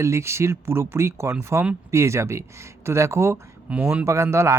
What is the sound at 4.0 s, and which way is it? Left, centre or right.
Speech, right.